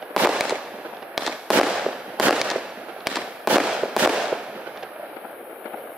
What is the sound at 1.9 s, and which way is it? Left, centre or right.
Fireworks, right.